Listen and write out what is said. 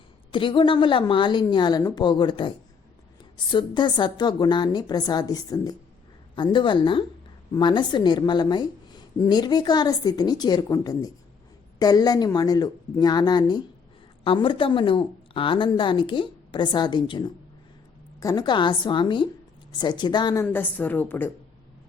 త్రిగుణముల మాలిన్యాలను పోగొడతాయి. శుద్ధ సత్వగుణాన్ని ప్రసాదిస్తుంది. అందువలన మనసు నిర్మలమై నిర్వికార స్థితిని చేరుకుంటుంది. తెల్లని మణులు జ్ఞానాన్ని, అమృతమును ఆనందానికి ప్రసాదించును. కనుక ఆ స్వామి సచ్చిదానంద స్వరూపుడు.